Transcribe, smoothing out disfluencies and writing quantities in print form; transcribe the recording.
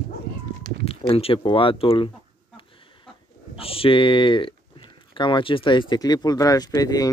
Încep ouatul și cam acesta este clipul, dragi prieteni.